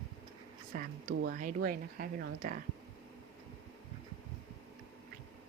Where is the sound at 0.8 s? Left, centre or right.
Right.